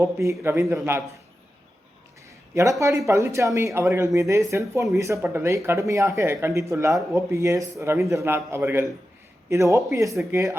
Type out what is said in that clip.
OP Ravindranath. Edappadi Palaniswami அவர்கள் மீது cellphone வீசப்பட்டதை கடுமையாக கண்டித்துள்ளார் OPS Rabindranath அவர்கள். இது OPSக்கு.